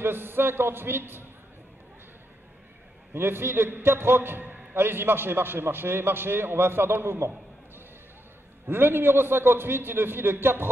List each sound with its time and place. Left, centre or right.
0.0 s a man's voice: right
3.1 s a man's voice: right